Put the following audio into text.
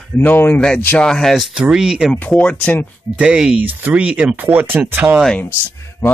Knowing that Jah has three important days, three important times, right?